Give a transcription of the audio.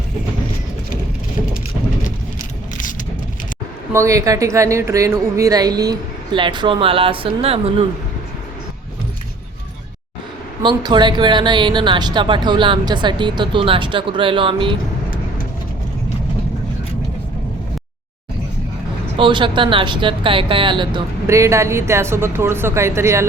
मग एका ठिकाणी ट्रेन उभी राहिली, प्लॅटफॉर्म आला असेल ना म्हणून. मग थोड्याच वेळानं येईन नाश्ता पाठवला आमच्यासाठी, तर तो नाश्ता करू राहिलो आम्ही. पाहू शकता नाश्त्यात काय काय आलं तर ब्रेड आली, त्यासोबत थोडंसं काहीतरी आलं.